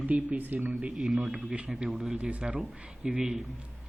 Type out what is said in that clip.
NTPC నుండి ఈ notification అయితే విడుదల చేశారు. ఇది.